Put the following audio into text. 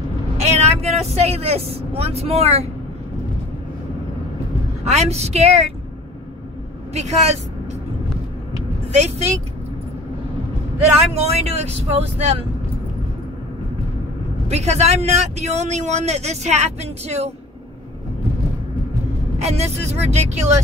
And I'm gonna say this once more. I'm scared because they think that I'm going to expose them. Because I'm not the only one that this happened to. And this is ridiculous.